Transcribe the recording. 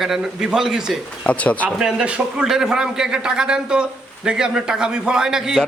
টাকাটা বিফল গেছে। আচ্ছা আচ্ছা। আপনি আমাদের শকরুল ডেয়ারি ফার্মকে একটা টাকা দেন তো দেখি আপনার টাকা বিফল হয় নাকি।